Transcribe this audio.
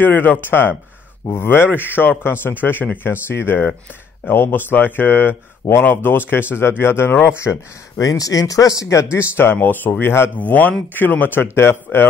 Period of time, very sharp concentration you can see there, almost like one of those cases that we had an eruption. It's interesting at this time also, we had 1 kilometer depth.